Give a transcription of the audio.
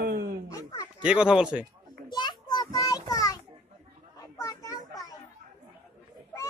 কে কথা বলছে?